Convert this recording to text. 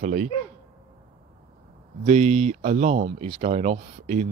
The alarm is going off in